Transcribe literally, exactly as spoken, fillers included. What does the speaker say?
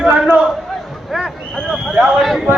मित्रांनो, यावर्षी.